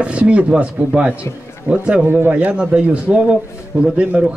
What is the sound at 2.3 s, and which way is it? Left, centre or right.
Speech, right.